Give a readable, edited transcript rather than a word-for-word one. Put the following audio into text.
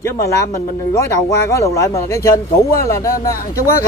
Chứ mà làm mình gói đầu qua gói đầu lại mà cái sên cũ á là nó ăn chú quá.